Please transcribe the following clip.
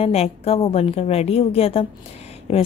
नेक का वो बनकर रेडी हो गया था। मैं।